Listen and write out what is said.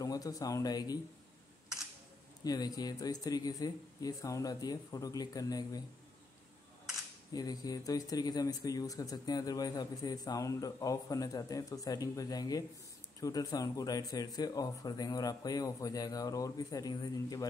करूँगा तो साउंड आएगी। ये देखिए, तो इस तरीके से ये साउंड आती है फ़ोटो क्लिक करने पे। ये देखिए, तो इस तरीके से हम इसको यूज़ कर सकते हैं। अदरवाइज़ आप इसे साउंड ऑफ करना चाहते हैं तो सेटिंग पर जाएंगे, शूटर साउंड को राइट साइड से ऑफ कर देंगे और आपका ये ऑफ हो जाएगा। और भी सेटिंग्स हैं जिनके बारे